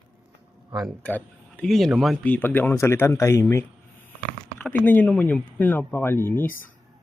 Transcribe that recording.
Uncut. Tignan nyo naman, pag di ako nagsalita, ang tahimik. Tignan nyo naman yung pool, napakalinis.